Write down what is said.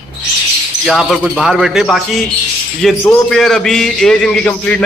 यहाँ पर कुछ बाहर बैठे, बाकी ये दो पेयर अभी एज इनकी कंप्लीट।